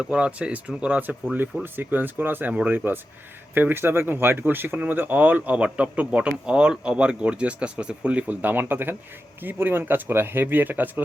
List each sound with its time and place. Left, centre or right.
0.0 s speech: centre